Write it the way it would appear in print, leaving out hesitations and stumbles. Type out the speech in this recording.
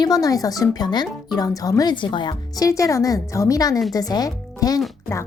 일본어에서 쉼표는 이런 점을 찍어요. 실제로는 점이라는 뜻의 点라고.